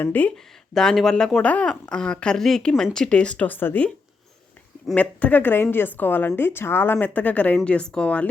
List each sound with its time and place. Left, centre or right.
0.0 s speech: left
0.7 s speech: centre
3.4 s speech: left
4.9 s a woman's voice: left
7.1 s a woman's voice: left